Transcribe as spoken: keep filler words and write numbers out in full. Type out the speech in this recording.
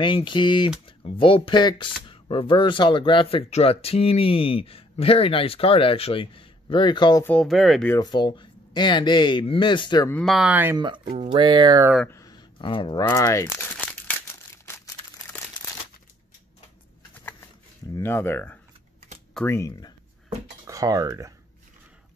Mankey, Vulpix, reverse holographic Dratini. Very nice card, actually. Very colorful, very beautiful. And a Mister Mime rare. All right. Another green card.